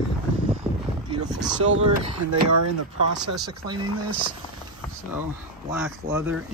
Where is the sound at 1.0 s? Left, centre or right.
Centre.